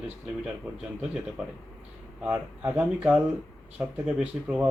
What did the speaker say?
Kilometre পর্যন্ত যেতে পারে। আর আগামীকাল সবথেকে বেশি প্রভাব।